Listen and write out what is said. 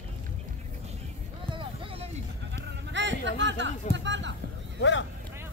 Fuera.